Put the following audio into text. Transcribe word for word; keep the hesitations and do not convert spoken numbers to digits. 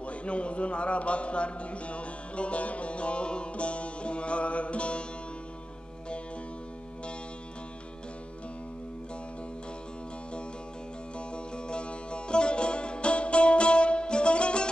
Boynun uzun arabatlar düş oldu.